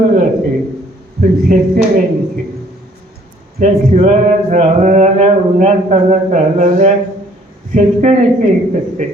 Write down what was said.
असेल, पण शेतकऱ्यांनी केलं. त्या शिवारात राहणाऱ्या, उन्हातान्हात राहणाऱ्या शेतकऱ्याचे हे कष्ट.